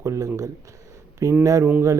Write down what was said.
கொள்ளுங்கள். பின்னர் உங்களுக்கு.